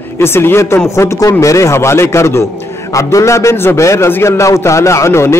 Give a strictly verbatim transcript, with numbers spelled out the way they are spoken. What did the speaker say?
इसलिए तुम खुद को मेरे हवाले कर दो। अब्दुल्ला बिन ज़ुबैर रज़ी अल्लाह ताला अन्हु ने।